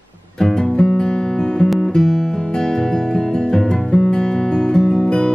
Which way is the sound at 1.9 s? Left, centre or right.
Centre.